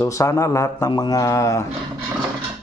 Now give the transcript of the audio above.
So sana lahat ng mga